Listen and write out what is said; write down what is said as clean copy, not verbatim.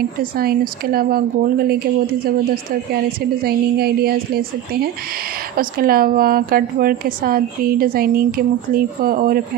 Design, उसके अलावा गोल गले के बहुत ही ज़बरदस्त और प्यारे से डिज़ाइनिंग आइडियाज़ ले सकते हैं। उसके अलावा कट वर्क के साथ भी डिज़ाइनिंग के मुख्तलिफ और।